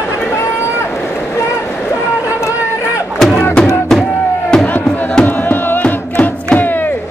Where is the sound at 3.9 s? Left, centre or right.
Centre.